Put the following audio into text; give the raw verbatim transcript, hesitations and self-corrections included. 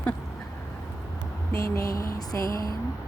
Linisin.